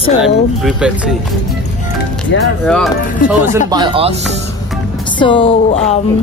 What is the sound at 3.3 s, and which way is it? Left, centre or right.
Speech, centre.